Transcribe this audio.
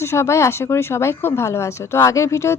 সবাই? আশা করি সবাই খুব ভালো আছো। তো আগের ভিডিও।